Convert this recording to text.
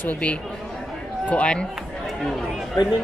Will be kuan. Pwede.